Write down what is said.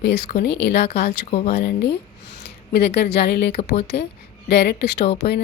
వేసుకొని ఇలా కాల్చుకోవాలండి. మీ దగ్గర జాలి లేకపోతే డైరెక్ట్ స్టవ్ పైన.